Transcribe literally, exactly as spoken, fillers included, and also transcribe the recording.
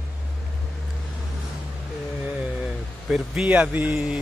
Eh, per via di